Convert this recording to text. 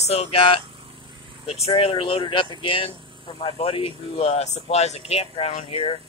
Also got the trailer loaded up again from my buddy who supplies a campground here.